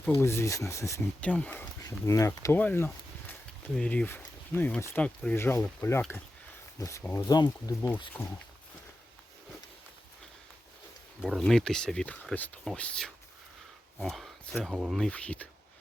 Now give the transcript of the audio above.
Коли, звісно, все сміттям, вже не актуально той рів. Ну і ось так приїжджали поляки до свого замку Дибовського боронитися від хрестоносців. О, це головний вхід.